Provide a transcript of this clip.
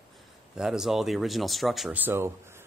That is all the original structure. So